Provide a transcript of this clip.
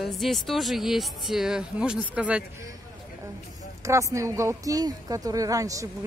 Здесь тоже есть, можно сказать, красные уголки, которые раньше были.